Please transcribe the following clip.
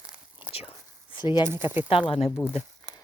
Нічого, слияння капітала не буде.